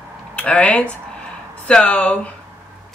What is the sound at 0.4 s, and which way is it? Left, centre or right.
Speech, centre.